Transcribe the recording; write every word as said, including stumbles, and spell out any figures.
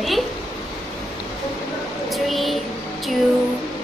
Three, two,